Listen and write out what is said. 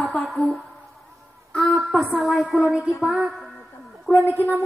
Bapakku. Apa salah kula niki, Pak? Kula niki namung